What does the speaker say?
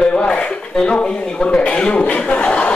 เลยว่าในโลกนี้ยังมีคนแบบนี้อยู่